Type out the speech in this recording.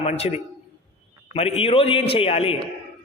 మంచిది. మరి ఈరోజు ఏం చేయాలి?